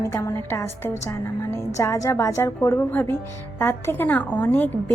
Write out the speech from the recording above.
তেমন একটা আসতেও চায় না। মানে যা যা বাজার করবো ভাবি তার থেকে না অনেক।